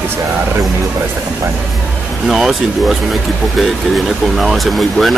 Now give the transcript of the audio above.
Que se ha reunido para esta campaña. No, sin duda es un equipo que viene con una base muy buena.